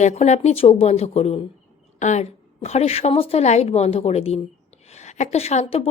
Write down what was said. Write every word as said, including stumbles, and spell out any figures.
এখন আপনি চোখ বন্ধ করুন আর ঘরের সমস্ত লাইট বন্ধ করে দিন। একটা শান্ত।